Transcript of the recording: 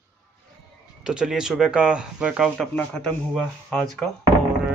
तो चलिए सुबह का वर्कआउट अपना ख़त्म हुआ आज का, और।